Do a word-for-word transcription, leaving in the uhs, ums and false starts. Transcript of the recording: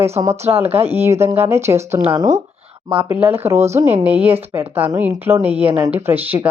సంవత్సరాలుగా ఈ విధంగానే చేస్తున్నాను. మా పిల్లలకి రోజు నేను నెయ్యి వేసి పెడతాను. ఇంట్లో నెయ్యేనండి, ఫ్రెష్గా.